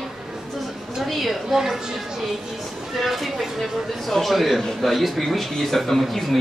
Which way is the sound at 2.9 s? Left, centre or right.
Centre.